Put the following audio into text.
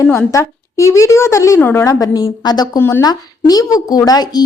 ಏನು ಅಂತ ಈ ವಿಡಿಯೋದಲ್ಲಿ ನೋಡೋಣ ಬನ್ನಿ. ಅದಕ್ಕೂ ಮುನ್ನ ನೀವು ಕೂಡ ಈ